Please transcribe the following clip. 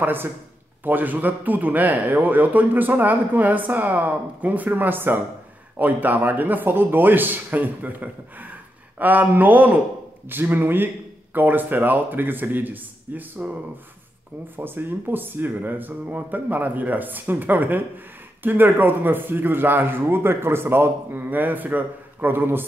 Parece pode ajudar tudo, né? Eu estou impressionado com essa confirmação. Oitava, ainda faltou dois ainda. Nono, diminuir colesterol, triglicerídeos. Isso como fosse impossível, né? Isso é uma tão maravilha assim também. Kinder gordura no fígado já ajuda, colesterol, né? Fica gordura no